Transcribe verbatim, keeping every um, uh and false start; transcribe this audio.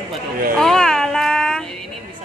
Oh alah.